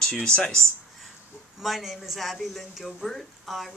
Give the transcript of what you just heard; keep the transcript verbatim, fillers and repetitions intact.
To S I C E. My name is Abby Lynn Gilbert. I